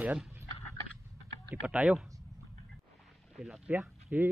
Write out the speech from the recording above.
Ayan. Lipat tayo. Tilapia.